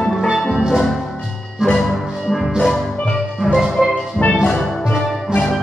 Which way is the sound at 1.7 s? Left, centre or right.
Centre.